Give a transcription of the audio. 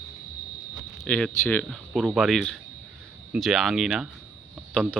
এই হচ্ছে পুরো বাড়ির যে আঙিনা, অত্যন্ত।